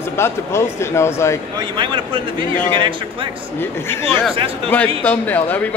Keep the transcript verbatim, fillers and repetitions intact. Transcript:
Was about to post it, and I was like, Oh, you might want to put in the video. You get extra clicks. Yeah. People are obsessed with those My feet. Thumbnail. That'd be.